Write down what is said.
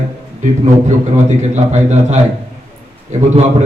ડ્રીપનો ઉપયોગ કરવાથી કેટલા ફાયદા થાય એ બધું આપણે.